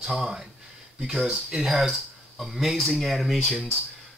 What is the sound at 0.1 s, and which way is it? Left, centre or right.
Speech, centre.